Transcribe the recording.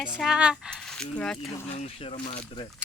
Sa grotto. Yung ilog ng Sierra Madre.